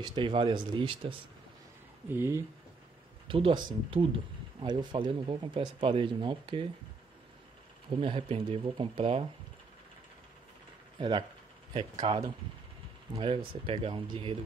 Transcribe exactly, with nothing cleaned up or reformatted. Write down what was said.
Listei várias listas e tudo assim, tudo. Aí eu falei, eu não vou comprar essa parede não, porque vou me arrepender, vou comprar. Era, é caro, não é? Você pegar um dinheiro.